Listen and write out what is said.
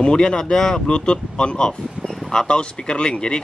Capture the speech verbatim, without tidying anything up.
Kemudian ada Bluetooth on off atau speaker link. Jadi